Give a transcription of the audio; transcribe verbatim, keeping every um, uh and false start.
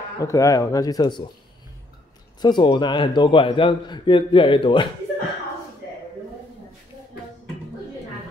好可爱哦！那去厕所，厕所我拿了很多过来，这样越越来越多了。其实蛮好洗的，我觉得我很喜欢。我也觉得。